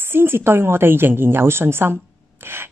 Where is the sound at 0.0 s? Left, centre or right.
Right.